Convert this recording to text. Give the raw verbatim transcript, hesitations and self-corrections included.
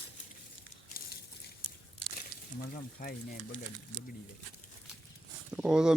અમારે આમ ખાઈ ને બગડ બગડી જાય. તો.